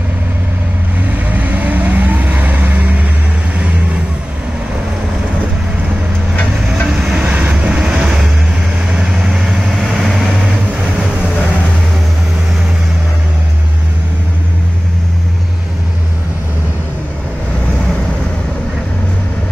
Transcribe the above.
(no speech)